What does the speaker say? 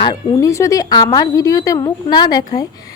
আর উনি যদি আমার ভিডিওতে মুখ না দেখায়,